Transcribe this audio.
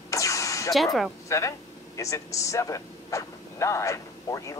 Jethro. 7? Is it 7, 9, or 11?